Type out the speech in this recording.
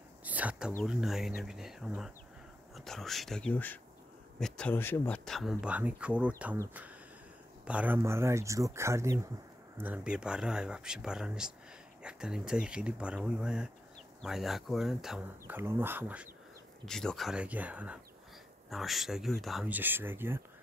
Садта бори навина бине, ама натарошидагиёш метарошем, баъд тамом, ба ҳамин корро тамом. Барра марра ҷудо кардем, бебарра, вообще барра нест. Якта нимтаи хеле барраҳои вая майдаакоян, тамом. Калоно ҳамаш ҷудо кардагия, навшудагиҳои да ҳаминҷа шудагиян.